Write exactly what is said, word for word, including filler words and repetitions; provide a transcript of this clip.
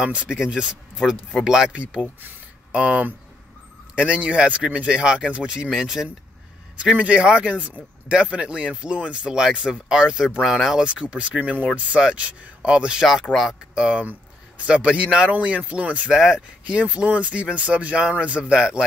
I'm speaking just for, for black people. Um, and then you had Screamin' Jay Hawkins, which he mentioned. Screamin' Jay Hawkins definitely influenced the likes of Arthur Brown, Alice Cooper, Screaming Lord Sutch, all the shock rock um, stuff. But he not only influenced that, he influenced even subgenres of that, like